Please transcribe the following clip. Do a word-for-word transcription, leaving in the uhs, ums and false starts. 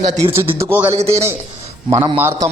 తీర్చిదిద్దుకోగలిగితేనే మనం మారుతాం.